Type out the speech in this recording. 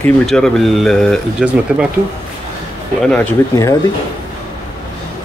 كيف بيجرب الجزمة تبعته، وأنا عجبتني هذه.